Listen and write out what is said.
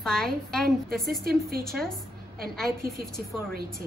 5, and the system features an IP54 rating.